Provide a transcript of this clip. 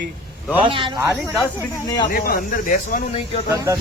ખાલી 10 મિનિટ નહીં આપો. નહીં, પણ અંદર બેસવાનું નહીં કયો તો.